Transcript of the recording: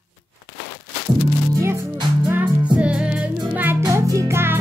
E frumoasă numai toți.